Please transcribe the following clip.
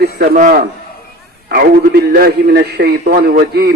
السماء. أعوذ بالله من الشيطان الرجيم.